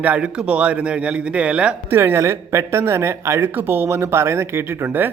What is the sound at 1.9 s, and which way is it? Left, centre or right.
Speech, right.